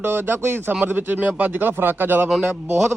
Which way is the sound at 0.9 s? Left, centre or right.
Right.